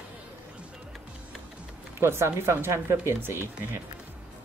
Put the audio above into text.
กดซ้ำที่ฟังก์ชันเพื่อเปลี่ยนสีนะครับ